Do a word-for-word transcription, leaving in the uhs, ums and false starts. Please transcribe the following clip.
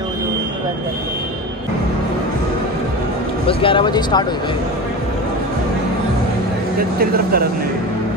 बस ग्यारह बजे स्टार्ट हो जाएगा। तेरी तरफ कर उसने।